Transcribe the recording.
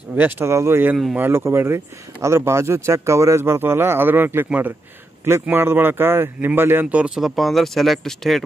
Waste ಅದ ಅದು, ಏನು ಮಾಡ್ಲಿಕ್ಕೆ ಹೋಗ್ಬೇಡ್ರಿ. ಅದ್ರ ಬಾಜು ಚೆಕ್ ಕವರೇಜ್ ಬರ್ತದಲ್ಲ, ಅದ್ರ ಮೇಲೆ ಕ್ಲಿಕ್ ಮಾಡಿರಿ. ಕ್ಲಿಕ್ ಮಾಡಿದ ಬಳಿಕ ನಿಂಬಲ್ಲಿ ಏನು ತೋರಿಸ್ತದಪ್ಪ ಅಂದ್ರೆ ಸೆಲೆಕ್ಟ್ ಸ್ಟೇಟ್.